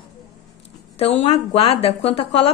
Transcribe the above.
Tão aguada quanto a cola.